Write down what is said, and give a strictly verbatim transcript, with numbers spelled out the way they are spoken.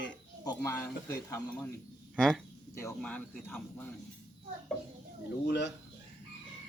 ออกมาไม่เคยทำแล้วมั้งนี่ ฮะ แต่ออกมาไม่เคยทำหรอกมั้งนี่ ไม่รู้เลย